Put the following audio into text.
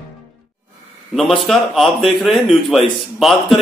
नमस्कार, आप देख रहे हैं न्यूज वॉइस। बात करें।